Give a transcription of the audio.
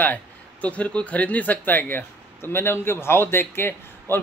है तो फिर कोई खरीद नहीं सकता है क्या? तो मैंने उनके भाव देख के और।